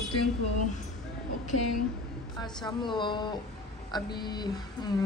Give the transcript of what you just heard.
སྟོན་གོ། Okay. आज हम लोग अभी।